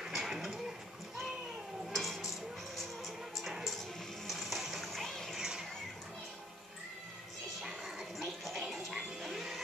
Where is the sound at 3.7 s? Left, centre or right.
Centre.